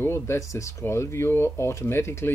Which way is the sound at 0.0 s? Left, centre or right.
Left.